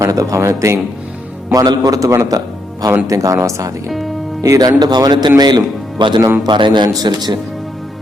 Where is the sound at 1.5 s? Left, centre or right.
Right.